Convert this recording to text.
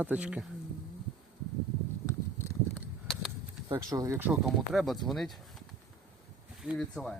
Маточки. Так що, якщо кому треба, дзвонить і відсилаємо.